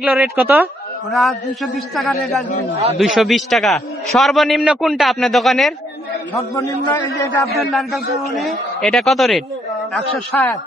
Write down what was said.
Rate কত? ওরা 220 টাকা রেট আছে। 220 টাকা। সর্বনিম্ন কোনটা আপনার দোকানের? সর্বনিম্ন এই যে এটা আপনার নারকেল কুড়ুনি। এটা কত রেট? 160।